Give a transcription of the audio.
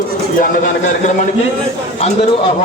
ఈ అన్నదాన కార్యక్రమానికి అందరూ.